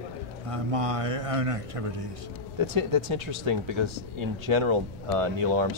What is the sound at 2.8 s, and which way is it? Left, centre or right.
Speech, right.